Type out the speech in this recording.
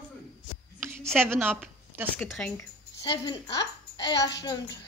Seven Up, das Getränk. Seven Up? Ja, stimmt.